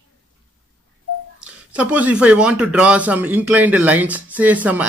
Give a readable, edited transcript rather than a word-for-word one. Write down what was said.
Suppose if I want to draw some inclined lines, say some